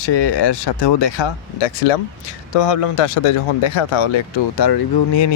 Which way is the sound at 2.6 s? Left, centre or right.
Left.